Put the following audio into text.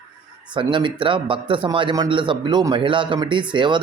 సంఘమిత్ర భక్త సమాజ మండలి సభ్యులు, మహిళా కమిటీ, సేవా.